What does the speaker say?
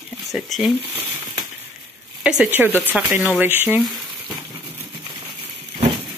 ესეთი. ესე შევდოთ საყინულეში.